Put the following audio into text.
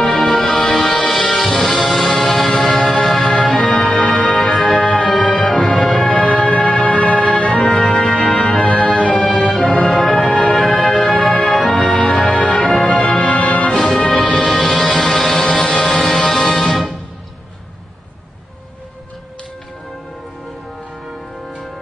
(no speech)